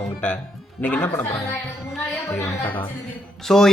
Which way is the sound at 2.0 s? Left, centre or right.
Left.